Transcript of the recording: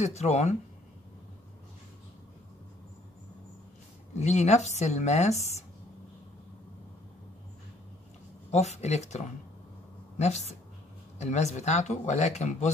بوزيترون ليه نفس ال mass of electron، نفس ال mass بتاعته ولكن.